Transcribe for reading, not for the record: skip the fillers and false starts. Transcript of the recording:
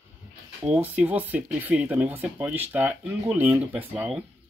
Ou se você preferir também, você pode estar engolindo, pessoal.